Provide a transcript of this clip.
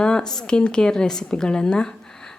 Skin care ರೆಸಿಪಿಗಳನ್ನು.